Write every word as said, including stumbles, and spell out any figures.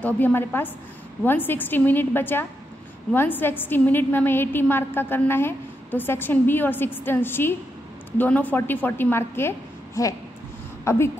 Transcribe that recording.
तो अभी हमारे पास एक सौ साठ मिनट बचा। एक सौ साठ मिनट में हमें अस्सी मार्क का करना है, तो सेक्शन बी और सेक्शन सी दोनों चालीस चालीस मार्क के है। अभी।